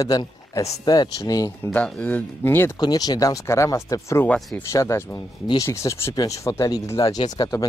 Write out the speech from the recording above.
ST, czyli niekoniecznie damska rama, step through, łatwiej wsiadać, bo jeśli chcesz przypiąć fotelik dla dziecka, to